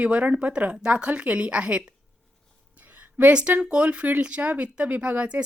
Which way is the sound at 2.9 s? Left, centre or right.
Right.